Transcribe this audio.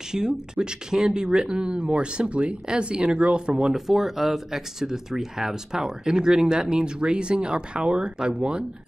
cubed, which can be written more simply as the integral from 1 to 4 of x to the 3 halves power. Integrating that means raising our power by 1.